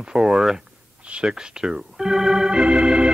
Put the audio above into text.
462.